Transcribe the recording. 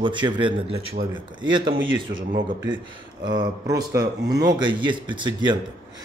Вообще вредно для человека. И этому есть уже много, просто много есть прецедентов.